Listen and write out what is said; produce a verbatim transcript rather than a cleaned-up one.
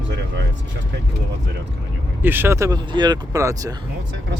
Заряджається. Зараз п'ять кіловат зарядки на нього. І ще у тебе тут є рекуперація. Ну, це якраз.